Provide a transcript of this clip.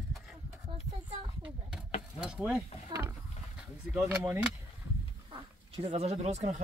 خوبه. جاش خوبه؟ ها. این گاز مانی؟ چی غذاش درست کنه.